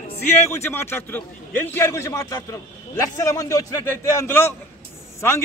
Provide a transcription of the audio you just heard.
CA గురించి మాట్లాడుతున్నాం, ఎన్టీఆర్ గురించి మాట్లాడుతున్నాం. లక్షల మంది వచ్చినట్టయితే అందులో సాంఘిక.